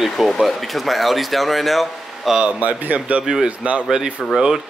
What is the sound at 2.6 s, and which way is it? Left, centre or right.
A man's voice, right.